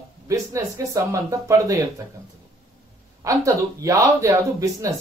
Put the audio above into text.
ಬಿಸ್ನೆಸ್ಗೆ ಸಂಬಂಧ ಪಡದೇ ಇರತಕ್ಕಂಥದ್ದು. ಅಂಥದ್ದು ಯಾವ್ದ್ಯಾವ್ದು ಬಿಸ್ನೆಸ್.